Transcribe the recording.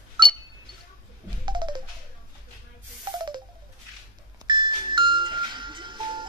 (no speech)